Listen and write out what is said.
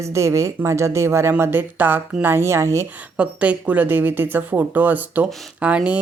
देवे. माझ्या देव्हाऱ्यामध्ये टाक नाही आहे, फक्त एक कुलदेवतेचा फोटो असतो आणि.